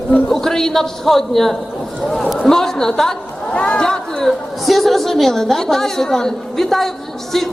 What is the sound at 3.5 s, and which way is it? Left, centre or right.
Speech, left.